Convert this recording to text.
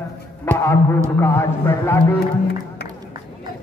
महाकुंभ का आज पहला दिन।